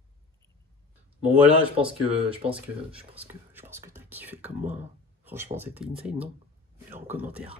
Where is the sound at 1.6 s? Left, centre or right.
Right.